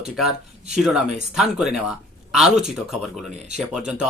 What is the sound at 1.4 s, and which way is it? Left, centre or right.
Speech, centre.